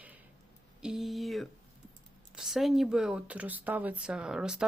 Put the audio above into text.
І все ніби от розставиться.